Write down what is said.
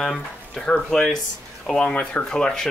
Them to her place, along with her collection.